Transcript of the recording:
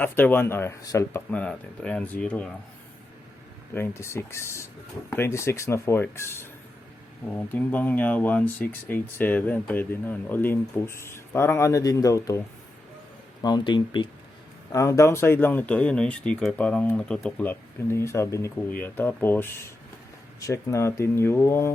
After 1 hour, salpak na natin to. Ayan, 0 ah. 26. 26 na forks. Oh, timbang niya 1687. Pwede na. No? Olympus. Parang ano din daw to. Mountain Peak. Ang downside lang nito, ayun oh, yung sticker, parang natutuklap. Yun din yung sabi ni Kuya. Tapos, check natin yung